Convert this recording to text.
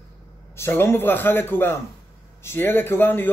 שלום וברכה לכולם, שיהיה לכולנו.